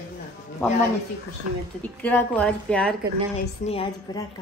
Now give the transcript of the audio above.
मम्मा। इसी खुशी में तो इकरा को आज प्यार करना है, इसने आज बड़ा।